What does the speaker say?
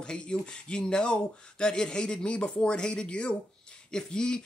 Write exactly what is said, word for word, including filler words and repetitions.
hate you, ye know that it hated me before it hated you. If ye